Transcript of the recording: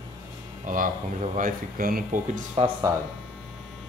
Olha lá como já vai ficando um pouco disfarçado.